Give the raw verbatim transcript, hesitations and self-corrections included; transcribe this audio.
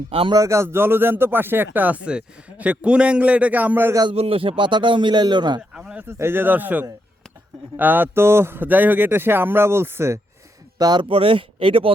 আমড়ার গাছ জলজ্যান্ত পাশে একটা আছে, সে কোন অ্যাঙ্গেলে এটাকে আমড়ার গাছ বললো, সে পাতাটাও মিলাইলো না। এই যে দর্শক, আহ, তো যাই হোক, এটা সে আমরা বলছে। তারপরে এইটা।